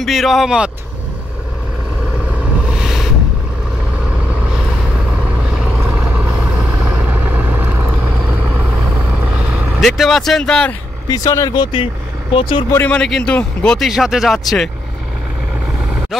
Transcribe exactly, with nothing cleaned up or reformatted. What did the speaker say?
B রহমত। দেখতে পাচ্ছেন তার পিছনের গতি প্রচুর পরিমাণে কিন্তু গতির সাথে যাচ্ছে।